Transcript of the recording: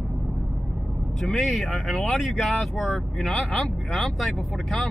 To me, and a lot of you guys were, you know, I'm thankful for the comments.